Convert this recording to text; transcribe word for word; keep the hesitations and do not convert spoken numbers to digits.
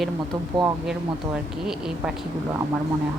মতো, বগের মতো আর কি এই পাখিগুলো আমার মনে হয়।